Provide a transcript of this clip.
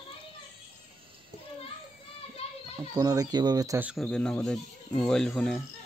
আপনারা কীভাবে চাষ করবেন আমাদের মোবাইল ফোনে?